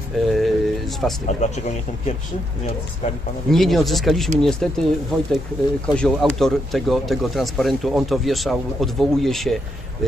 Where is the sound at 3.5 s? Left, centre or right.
Centre.